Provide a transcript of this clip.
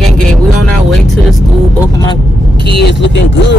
Gang, gang, we on our way to the school. Both of my kids looking good.